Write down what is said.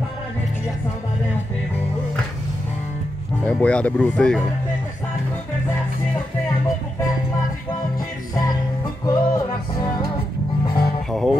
É boiada bruta aí, galera. Ó.